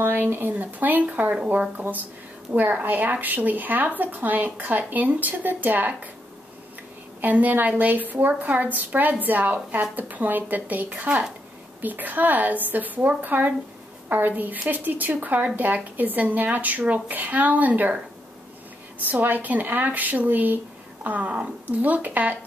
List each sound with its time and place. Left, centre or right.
0.0 s speech: right
7.2 s speech: right
19.0 s speech: right